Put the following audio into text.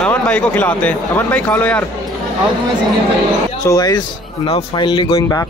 अमन भाई को खिलाते हैं। अमन भाई खा लो यार। So guys now finally going back.